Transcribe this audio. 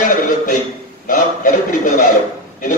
விரதத்தை நாம் கடைபிடிப்பதனாலும்.